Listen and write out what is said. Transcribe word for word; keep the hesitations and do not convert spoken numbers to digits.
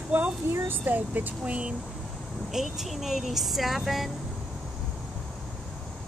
twelve years though between eighteen eighty-seven.